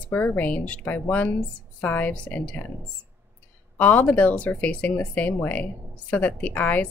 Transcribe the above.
Were arranged by ones, fives, and tens. All the bills were facing the same way, so that the eyes